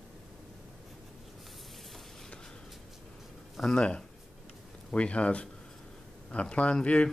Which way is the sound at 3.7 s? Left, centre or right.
Centre.